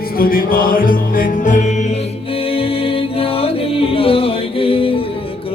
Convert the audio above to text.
സ്തുതി പാടും ഞങ്ങൾ. ഞാനില്ലായ്കെ.